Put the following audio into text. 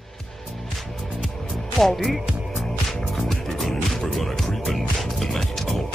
Waldy. Creeper gonna creep and walk the night. Oh.